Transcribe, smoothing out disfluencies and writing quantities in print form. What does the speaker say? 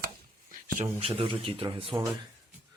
Jeszcze muszę dorzucić trochę słomy.